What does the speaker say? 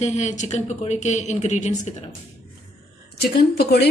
हैं चिकन पकौड़े के इंग्रेडिएंट्स की तरफ। चिकन पकौड़े।